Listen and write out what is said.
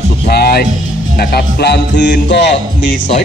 สุดท้ายนะครับกลางคืนก็มีสอย